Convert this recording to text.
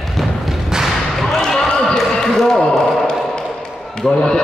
Goal. Goya.